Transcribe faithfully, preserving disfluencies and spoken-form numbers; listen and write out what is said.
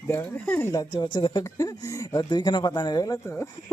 লজ্জা পাচ্ছে দেখো, দুইখানা পাতা নেবে বলে তো।